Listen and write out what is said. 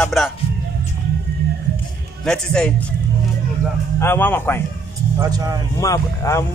Bra. Na ɛte sɛ. Ah, mama kwan. Ma.